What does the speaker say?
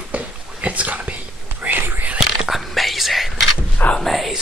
It's gonna be really, really amazing. Amazing.